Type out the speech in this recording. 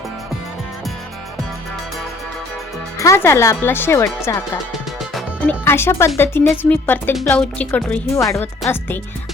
हा झाला आपला शेवटचा आकार. आणि अशा पद्धतीनेच मी प्रत्येक ब्लाऊजची कटोरी ही वाढवत असते.